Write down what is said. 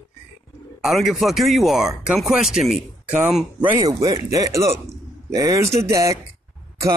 I don't give a fuck who you are. Come question me. Come right here. There, look, there's the deck.